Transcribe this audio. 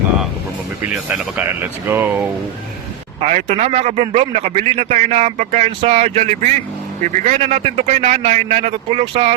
Mga kabrum, bibili na tayo ng pagkain. Let's go! Ito na mga kabrum, nakabili na tayo ng pagkain sa Jollibee. Bibigay na natin to kay nanay na natutulog sa